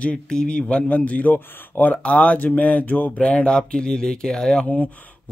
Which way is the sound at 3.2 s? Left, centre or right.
Left.